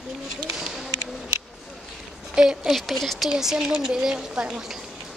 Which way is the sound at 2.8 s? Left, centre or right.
Centre.